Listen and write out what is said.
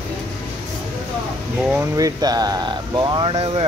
Bournvita, Bournvita.